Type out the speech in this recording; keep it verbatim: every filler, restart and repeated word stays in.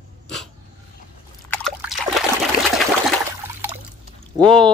Wow.